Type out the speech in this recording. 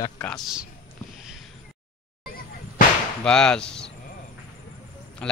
ଆକାଶ। ବାସ୍।